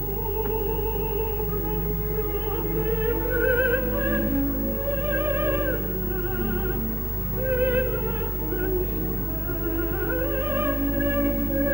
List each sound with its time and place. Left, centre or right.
2.9 s music: right
7.4 s music: right
10.1 s music: right